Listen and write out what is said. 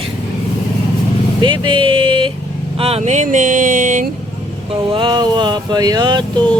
Bibi! Ah, Miming! Kawawa, payato.